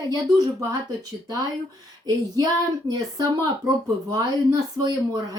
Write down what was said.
Я дуже багато читаю, я сама пропиваю на своєму організмі.